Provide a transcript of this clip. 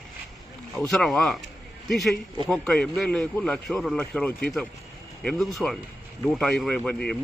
అవసరమా? తీసేయి. ఒక్కొక్క ఎమ్మెల్యేకు 1 లక్ష 2 లక్షలు జీతం ఎందుకు స్వామి? 120 మంది.